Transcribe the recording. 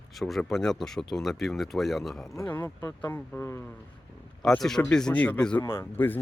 Що вже понятно, що то напів не твоя нога. Да? Ні, ну там. А ці, що без куча ніг, документів. без.